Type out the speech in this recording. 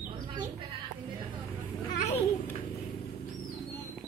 Ay.